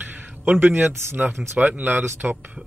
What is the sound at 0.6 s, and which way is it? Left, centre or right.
Speech, right.